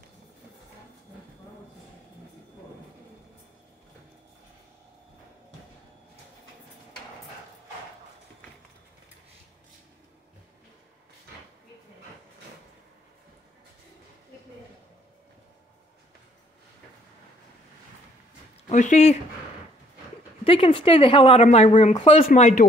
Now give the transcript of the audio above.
Oh, see, they can stay the hell out of my room. Close my door.